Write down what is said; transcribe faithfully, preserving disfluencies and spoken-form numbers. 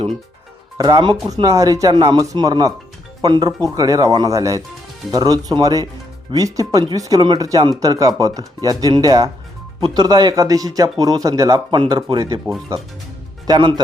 रामकृष्ण हरीच्या नामस्मरणात पंढरपूरकडे रवाना झाल्या आहेत. दररोज सुमारे वीस ते पंचवीस किलोमीटरचे अंतर कापत या दिंड्या पुत्रदा एकादशीच्या पूर्वसंध्येला पंढरपूर येथे पोहोचतात. त्यानंतर.